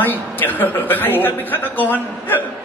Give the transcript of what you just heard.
ใครกันเป็นฆาตกร